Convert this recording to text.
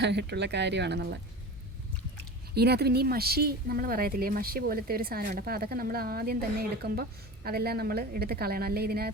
ആയിട്ടുള്ള കാര്യമാണെന്നുള്ളത്. ഇതിനകത്ത് പിന്നെ ഈ മഷി നമ്മൾ പറയത്തില്ലേ, മഷി പോലത്തെ ഒരു സാധനമുണ്ട്. അപ്പോൾ അതൊക്കെ നമ്മൾ ആദ്യം തന്നെ എടുക്കുമ്പോൾ അതെല്ലാം നമ്മൾ എടുത്ത് കളയണം. അല്ലെ ഇതിനകത്ത്.